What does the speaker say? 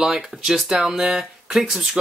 Like just down there, click subscribe.